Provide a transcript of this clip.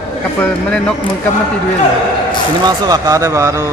Kapé mane nok méngkapnam piduye? Cinema sok akadé baru.